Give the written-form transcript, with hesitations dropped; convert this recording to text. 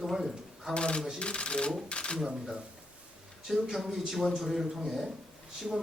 활동을 강화하는 것이 매우 중요합니다. 체육경비 지원 조례를 통해 시군.